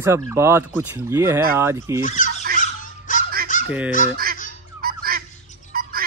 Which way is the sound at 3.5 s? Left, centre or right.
Left.